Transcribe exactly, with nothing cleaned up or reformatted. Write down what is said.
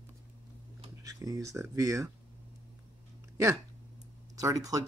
I'm just gonna use that via. Yeah, it's already plugged.